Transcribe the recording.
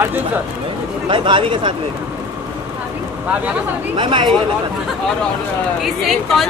Arjun sir. भाई भाभी के साथ में। भाभी के साथ। मैं He's saying कौन।